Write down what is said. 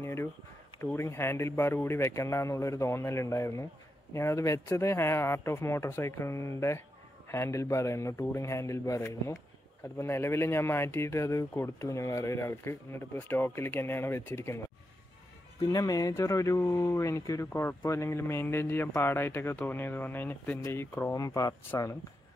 ഇനിയൊരു touring handle bar കൂടി വെക്കണ്ട എന്നുള്ളൊരു തോന്നലുണ്ടായിരുന്നു. ഞാനത് വെച്ചത് art of motor സൈക്കിളിന്റെ ഹാൻഡിൽ ബാർ ആയിരുന്നു, touring handle bar ആയിരുന്നു. അതിപ്പോൾ നിലവിൽ ഞാൻ മാറ്റിയിട്ട് അത് കൊടുത്തു ഞാൻ വേറെ ഒരാൾക്ക്. എന്നിട്ടിപ്പോൾ സ്റ്റോക്കിലേക്ക് തന്നെയാണ് വെച്ചിരിക്കുന്നത്. പിന്നെ മേജർ ഒരു എനിക്കൊരു കുഴപ്പം അല്ലെങ്കിൽ മെയിൻറ്റെയിൻ ചെയ്യാൻ പാടായിട്ടൊക്കെ തോന്നിയത് പറഞ്ഞു കഴിഞ്ഞാൽ ഇതിന്റെ ഈ ക്രോം പാർട്സാണ്.